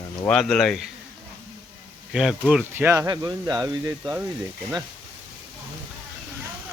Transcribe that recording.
વાદળાઈ ઘેઘૂર થયા હે ગોવિંદા, આવી જાય તો આવી જાય કે ના.